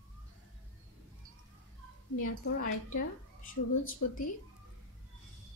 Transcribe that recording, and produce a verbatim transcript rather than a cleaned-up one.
নেওয়ার পর আরেকটা সবুজ পুঁতি।